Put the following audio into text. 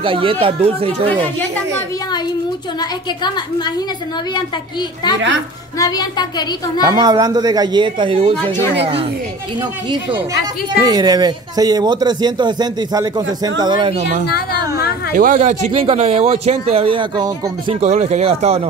Galletas dulces y todo. Galletas no habían ahí mucho, no, es que cama, imagínense, no habían taquis, no habían taqueritos, nada. Estamos hablando de galletas y dulces. Yo le dije y no quiso. Aquí está. Mire, ve, se llevó 360 y sale con $60 nomás. Nada más ahí. Igual que la Chiclín cuando llevó 80 había con $5 que había gastado, ¿no?